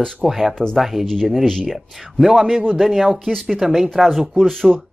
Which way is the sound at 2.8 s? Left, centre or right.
Centre.